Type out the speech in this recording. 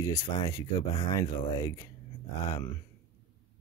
Just fine if you go behind the leg.